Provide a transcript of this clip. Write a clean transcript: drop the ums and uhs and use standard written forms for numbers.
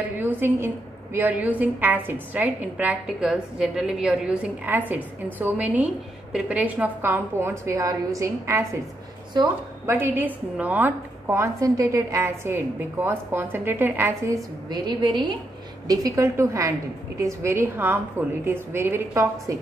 We are using acids, right? In practicals, generally we are using acids. In so many preparation of compounds, we are using acids. So, but it is not concentrated acid, because concentrated acid is very, very difficult to handle. It is very harmful. It is very, very toxic.